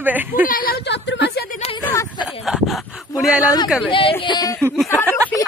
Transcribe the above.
ପୁଣି ଆଇଲା ବେଳକୁ ଚତୁର୍ମାସିଆ ଦିନ ହେଇଯାଇଥିବ, ଆସିପାରିବେନି। ପୁଣି ଆଇଲା ବେଳକୁ କେବେ?